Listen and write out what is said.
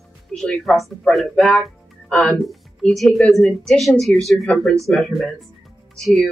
usually across the front and back. You take those in addition to your circumference measurements to